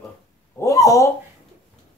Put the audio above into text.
Oh!